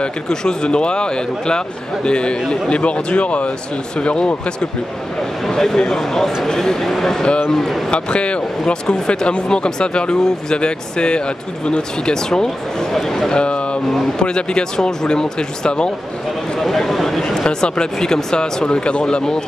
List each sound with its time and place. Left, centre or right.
0.0 s speech: centre
5.4 s speech: centre
7.9 s speech: left; by 13.3 s centre
13.3 s a sound: left
14.1 s speech: left
16.5 s a sound: centre
17.2 s speech: centre